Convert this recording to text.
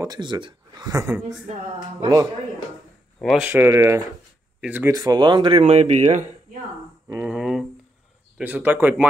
What is it? It's the wash area. Wash area. It's good for laundry, maybe, yeah? Yeah. Угу. То есть вот такой вот.